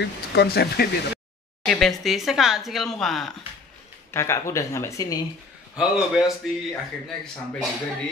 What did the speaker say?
Konsepnya gitu. Oke Besti, saya kak sikilmu kak. Kakakku udah sampai sini. Halo Besti, akhirnya sampai juga di